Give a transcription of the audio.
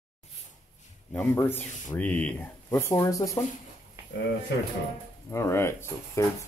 Number 3. What floor is this one? Third floor. All right, so third floor.